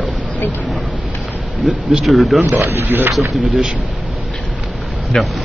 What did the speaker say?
Thank you. Mr. Dunbar, did you have something additional? No.